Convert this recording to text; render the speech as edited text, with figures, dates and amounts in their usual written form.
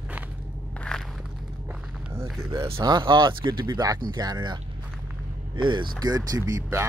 Look at this, huh? Oh, it's good to be back in Canada. It is good to be back.